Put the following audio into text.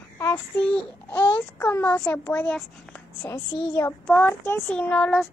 Así es como se puede hacer sencillo, porque si no los